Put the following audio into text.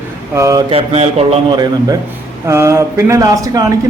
ക്യാപ്റ്റനായാൽ കൊള്ളാമെന്ന് പറയുന്നുണ്ട്. പിന്നെ ലാസ്റ്റ് കാണിക്കുന്ന.